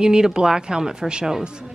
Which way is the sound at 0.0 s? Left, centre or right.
Right.